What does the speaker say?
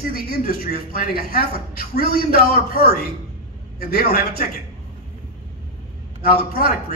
See, the industry is planning a $500 billion party and they don't have a ticket. Now, the product